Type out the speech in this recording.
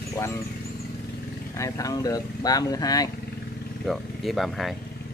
Hoành hai thân được 32. Rồi, với 32.